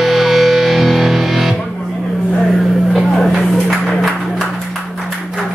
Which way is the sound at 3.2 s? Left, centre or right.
Centre.